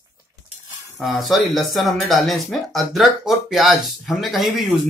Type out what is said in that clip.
Sorry लहसुन हमने डाले हैं इसमें, अदरक और प्याज हमने कहीं भी यूज।